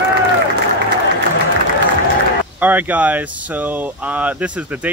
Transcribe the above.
All right, guys, so this is the day